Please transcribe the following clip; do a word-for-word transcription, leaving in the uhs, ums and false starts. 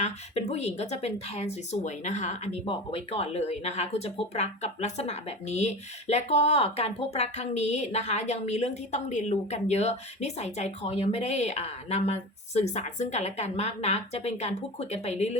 เป็นผู้หญิงก็จะเป็นแทนสวยๆนะคะ อันนี้บอกเอาไว้ก่อนเลยนะคะ คุณจะพบรักกับลักษณะแบบนี้ และก็การพบรักครั้งนี้นะคะ ยังมีเรื่องที่ต้องเรียนรู้กันเยอะ นิสัยใจคอยังไม่ได้อ่านำมาสื่อสารซึ่งกันและกันมากนัก จะเป็นการพูดคุยกันไปเรื่อยๆ